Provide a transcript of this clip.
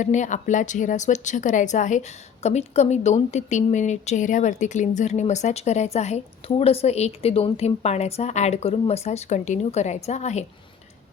आपला चेहरा स्वच्छ करायचा आहे. कमीत कमी 2 ते 3 मिनिट चेहऱ्यावरती क्लिन्झरने मसाज करायचा आहे. थोडंसं 1 ते 2 थेंब पाण्याचा ॲड करून मसाज कंटिन्यू करायचा आहे.